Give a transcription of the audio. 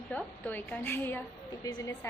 Vlog. তো এইকাৰণে এয়া টিকলিজনীয়ে চাই।